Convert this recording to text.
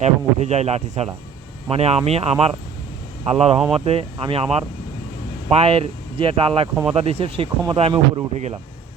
এবং উঠে যাই লাঠি ছাড়া। মানে আমি আমার আল্লাহ রহমতে আমি আমার পায়ের যে একটা আল্লাহ ক্ষমতা দিয়েছে সেই ক্ষমতা আমি উপরে উঠে গেলাম।